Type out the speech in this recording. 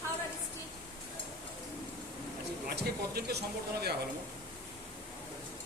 Howrah district. আজকে কতজনকে সম্বর্ধনা দেওয়া হলো?